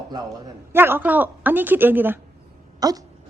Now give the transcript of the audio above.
เราว่าซั่น อยากออกเราอันนี้คิดเองดีนะเอา